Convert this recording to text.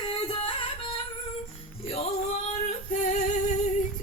Gidemem, yollar pek.